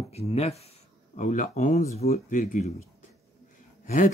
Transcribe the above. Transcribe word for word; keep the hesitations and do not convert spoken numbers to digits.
neuf أو لا onze virgule huit. هاد.